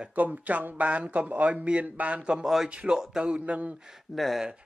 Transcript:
កុំចង់បាន កុំឲ្យមានបាន កុំឲ្យឆ្លក់ទៅនឹងណែ។